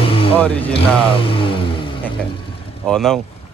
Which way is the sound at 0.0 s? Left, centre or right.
Left.